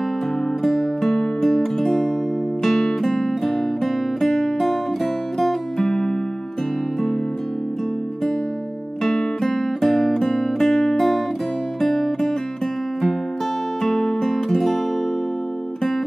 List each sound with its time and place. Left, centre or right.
1.0 s music: centre
9.0 s music: centre
11.0 s guitar: centre
11.8 s music: centre
13.8 s music: centre